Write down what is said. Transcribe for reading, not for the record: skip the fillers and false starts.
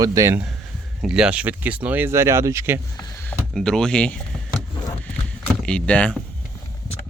Один для швидкісної зарядочки, другий йде.